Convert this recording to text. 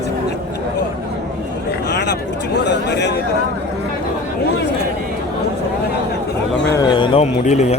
எல்லாமே இன்னும் முடியலைங்க.